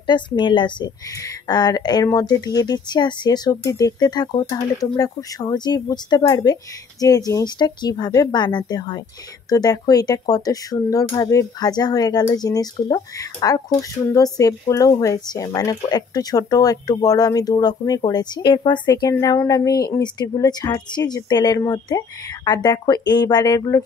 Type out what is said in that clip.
একটা স্মেল আসে। আর এর মধ্যে দিয়ে দিচ্ছি। আর শেষ অবধি দেখতে থাকো, তাহলে তোমরা খুব সহজেই বুঝতে পারবে যে এই জিনিসটা কিভাবে বানাতে হয়। তো দেখো এটা কত সুন্দরভাবে ভাজা হয়ে গেল জিনিসগুলো, আর খুব সুন্দর শেপগুলোও হয়েছে, মানে একটু ছোট একটু বড়, আমি দু রকমই করেছি। এরপর সেকেন্ড রাউন্ড আমি মিষ্টিগুলো ছাড়ছি যে তেলের মধ্যে। আর দেখো এইবার এগুলো।